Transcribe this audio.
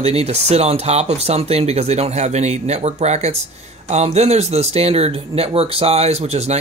They need to sit on top of something because they don't have any network brackets. Then there's the standard network size, which is